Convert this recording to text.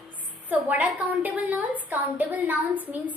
So what are countable nouns? Countable nouns means